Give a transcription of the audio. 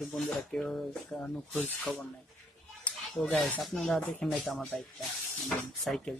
বন্ধুরা কেউ কোনো খোঁজ খবর নাই। তো গাইস, আপনারা দেখেন নাই তো আমার বাইকটা, মানে সাইকেল।